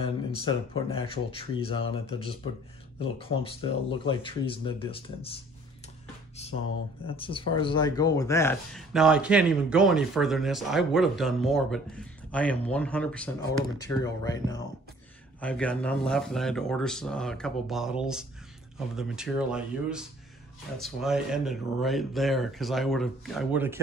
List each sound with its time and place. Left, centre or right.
0.0 s speech: left
7.1 s speech: centre